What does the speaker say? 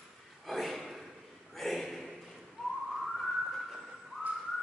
Okay, ready?